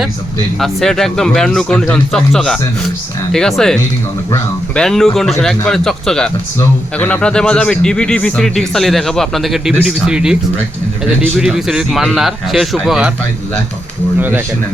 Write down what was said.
আর set একদম brand new condition, চকচকা, ঠিক আছে? Brand new condition, একবারে চকচকা। এখন আপনাদের মাঝে আমি DVD VCD disk চালিয়ে দেখাবো আপনাদেরকে। DVD VCD disk, এই যে DVD VCD disk, মান্নার শেষ উপহার। দেখেন।